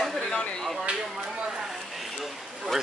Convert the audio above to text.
Put it on there yet. One more time.